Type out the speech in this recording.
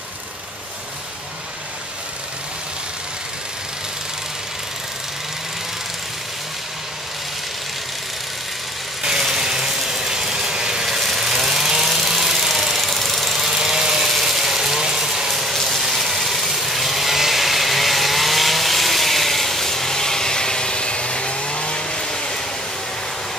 (no speech)